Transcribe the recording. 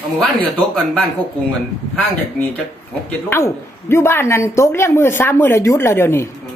เอา มื้อวานนี่ก็ตกกันบ้านโคกกุงกัน ห่างจากนี่จัก 6-7 โล เอ้า อยู่บ้านนั่นตกเรียงมื้อสามมื้อแล้วหยุดแล้วเดี๋ยวนี้